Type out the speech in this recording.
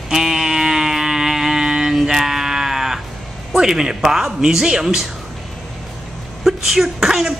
And, wait a minute, Bob, museums? But you're kind of